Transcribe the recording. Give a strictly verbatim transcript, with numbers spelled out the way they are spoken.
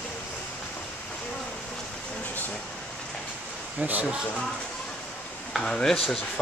Interesting. This is, now this is a